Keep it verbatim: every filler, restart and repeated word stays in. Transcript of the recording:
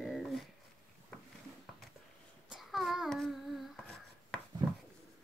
Ta.